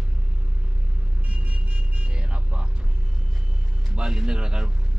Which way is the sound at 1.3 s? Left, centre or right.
Right.